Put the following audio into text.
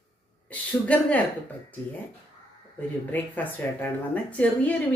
ഷുഗറുകാർക്ക് പറ്റിയ ഒരു ബ്രേക്ക്ഫാസ്റ്റുമായിട്ടാണ് വന്നത്. ചെറിയൊരു.